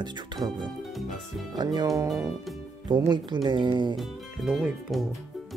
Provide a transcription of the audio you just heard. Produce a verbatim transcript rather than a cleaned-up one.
좋더라고요. 맞습니다. 안녕. 너무 이쁘네. 너무 이뻐.